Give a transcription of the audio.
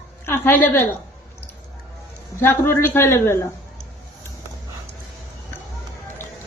આ ખાઈ લે પેલા, શાક રોટલી ખાઈ લે પેલા.